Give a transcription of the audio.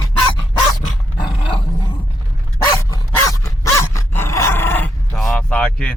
Tamam, sakin.